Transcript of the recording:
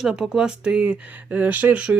Можна покласти ширшою.